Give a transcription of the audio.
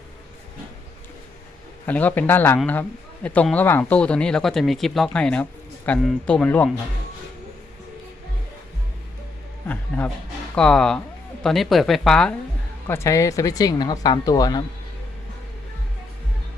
อันนี้ก็เป็นด้านหลังนะครับไอ้ตรงระหว่างตู้ตัวนี้เราก็จะมีกิ๊บล็อกให้นะครับ กันตู้มันร่วงครับ อ่ะนะครับ ก็ตอนนี้เปิดไฟฟ้าก็ใช้ switching นะครับ3ตัวนะครับ